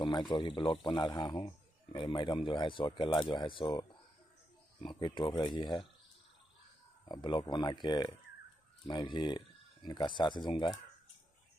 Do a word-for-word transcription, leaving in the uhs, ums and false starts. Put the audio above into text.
तो मैं तो अभी ब्लॉग बना रहा हूँ। मेरे मैडम जो है सो अकेला जो है सो मकई टोह रही है। ब्लॉग बना के मैं भी उनका साथ दूंगा।